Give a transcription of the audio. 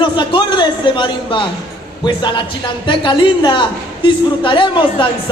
Los acordes de marimba, pues a la chinanteca linda disfrutaremos danzando.